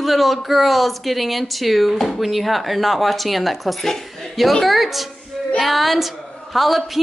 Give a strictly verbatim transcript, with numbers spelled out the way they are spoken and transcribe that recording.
Little girls getting into when you ha- are not watching them that closely. Yogurt and jalapeno.